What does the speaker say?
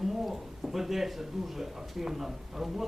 Тому ведеться дуже активна робота.